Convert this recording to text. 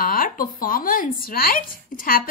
Our performance, right? It happens.